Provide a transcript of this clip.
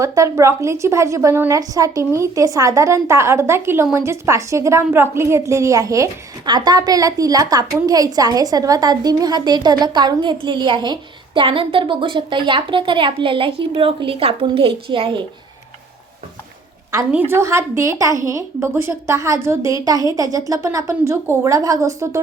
तर ब्रॉकलीची भाजी बनवण्यासाठी मी ते साधारणतः अर्धा किलो म्हणजेच 500 ग्राम ब्रॉकली घेतलेली आहे. आता आपल्याला तिला कापून घ्यायचं आहे. सर्वात आधी मी हा देठ अलग काढून घेतलेली आहे. त्यानंतर बघू शकता या प्रकारे आपल्याला ही ब्रॉकली कापून घ्यायची आहे. आणि जो हा देठ आहे बघू शकता, हा जो देठ आहे त्याच्यातला पण आपण जो कोवळा भाग असतो तो.